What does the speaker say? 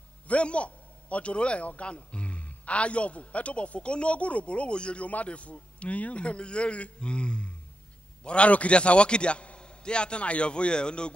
Vẹ emọ, ọdjorho rẹ ọga nọ. Aye ọvo, ẹ tobọ fo kẹ onogu Urhobo ro vwo yeri oma de fu. Mi yeri. Wọ raro kidia sa wọ kidia. Te a ta na aye ọvo yẹ onogu.